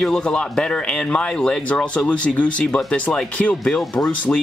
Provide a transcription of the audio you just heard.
Look a lot better, and my legs are also loosey-goosey, but this like Kill Bill Bruce Lee